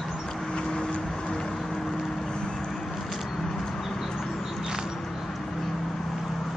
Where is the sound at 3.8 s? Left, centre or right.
Centre.